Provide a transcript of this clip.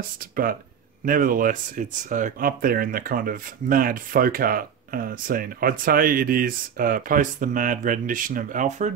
But nevertheless, it's up there in the kind of mad folk art scene. I'd say it is post the mad rendition of Alfred.